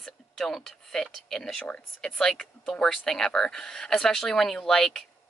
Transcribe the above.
Don't fit in the shorts. It's like the worst thing ever, especially when you like